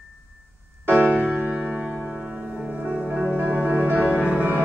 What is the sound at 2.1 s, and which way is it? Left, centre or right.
Music, centre.